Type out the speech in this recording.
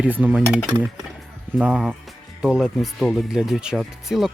Різноманітні на туалетний столик для дівчат. Ціла.